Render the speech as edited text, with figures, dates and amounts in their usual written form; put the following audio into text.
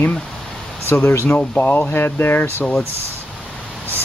So there's no ball head there. So let's